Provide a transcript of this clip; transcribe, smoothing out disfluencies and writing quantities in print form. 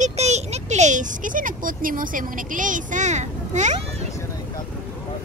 Kay necklace. Kasi nagput nimo sa imong necklace, ha? Ha?